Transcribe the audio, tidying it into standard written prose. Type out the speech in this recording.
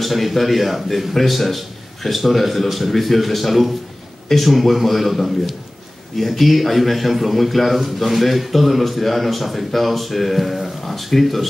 Sanitaria de empresas gestoras de los servicios de salud es un buen modelo también. Y aquí hay un ejemplo muy claro donde todos los ciudadanos afectados, adscritos.